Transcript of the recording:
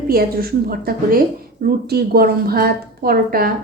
পেঁয়াজ রসুন ভর্তা করে রুটি, গরম ভাত, পরোটা।